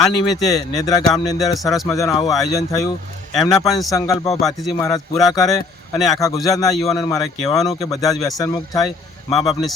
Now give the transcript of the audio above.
આ નિમિત્તે નેદ્રા ગામની અંદર સરસ મજાનું આવું આયોજન થયું. એમના પણ સંકલ્પો ભાથીજી મહારાજ પૂરા કરે અને આખા ગુજરાતના યુવાનોને મારે કહેવાનું કે બધા જ વ્યસનમુક્ત થાય, મા બાપની.